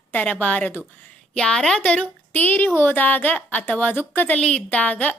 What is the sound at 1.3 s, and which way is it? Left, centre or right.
A woman's voice, centre.